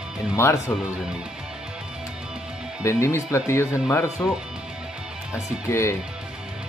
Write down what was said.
En marzo los vendí. Vendí mis platillos en marzo, así que.